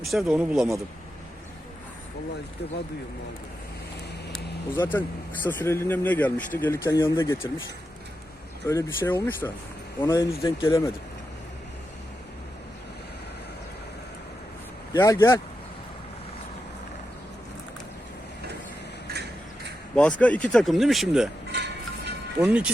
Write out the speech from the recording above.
De onu bulamadım. Vallahi ilk defa duyuyorum abi. O zaten kısa süreliğine mi ne gelmişti? Gelirken yanında getirmiş. Öyle bir şey olmuş da ona henüz denk gelemedim. Gel gel. Baska iki takım değil mi şimdi? Onun iki.